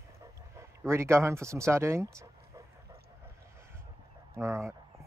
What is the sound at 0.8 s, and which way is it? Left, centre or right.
Speech, centre.